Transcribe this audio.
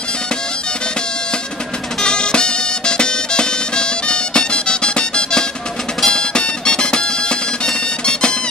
(no speech)